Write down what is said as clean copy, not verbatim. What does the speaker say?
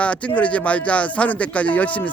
찡그리지 말자. 사는 데까지 열심히.